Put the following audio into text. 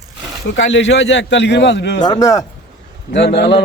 তো কাল এসে হয় যে একতালি করে মাছ উঠবে। না।